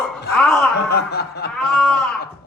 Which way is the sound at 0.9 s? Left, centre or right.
Left.